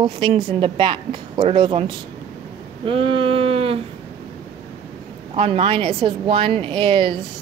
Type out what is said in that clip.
Things in the back. What are those ones? On mine it says one is